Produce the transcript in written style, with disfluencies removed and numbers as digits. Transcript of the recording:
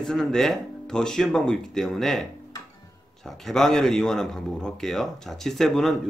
쓰는데 더 쉬운 방법이 있기 때문에 자, 개방현을 이용하는 방법으로 할게요. 자, G7은.